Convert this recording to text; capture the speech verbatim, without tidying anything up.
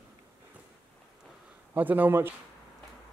I don't know much.